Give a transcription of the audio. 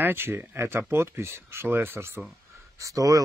Иначе эта подпись Шлесерсу стоила.